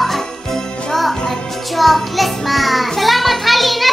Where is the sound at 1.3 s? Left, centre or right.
Centre.